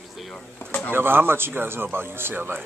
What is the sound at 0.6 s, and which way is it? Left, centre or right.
Music, left.